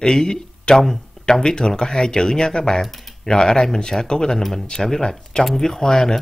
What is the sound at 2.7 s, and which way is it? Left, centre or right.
Speech, centre.